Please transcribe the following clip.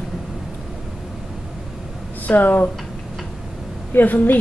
So, you have unleashed.